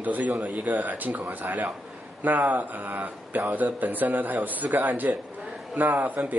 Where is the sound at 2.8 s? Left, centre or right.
Right.